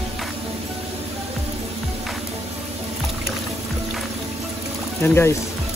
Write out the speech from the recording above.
Yan guys.